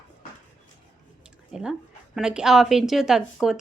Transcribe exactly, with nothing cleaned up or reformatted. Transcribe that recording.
ఇలా మనకి half inch తక్కువ.